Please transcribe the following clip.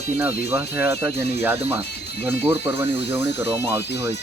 વિવાહ થયા હતા, જેની યાદમાં ગણગોર પર્વની ઉજવણી કરવામાં આવતી હોય છે.